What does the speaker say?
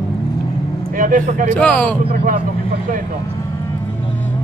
E adesso che arriviamo sul traguardo, mi fa cenno.